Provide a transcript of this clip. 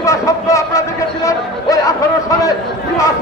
স্বপ্ন আপনারা দেখেছিলেন ওই 18 সালে।